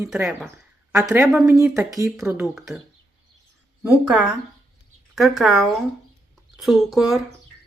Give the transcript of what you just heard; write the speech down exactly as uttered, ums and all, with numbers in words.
Треба. А треба мені такі продукти: мука, какао, цукор.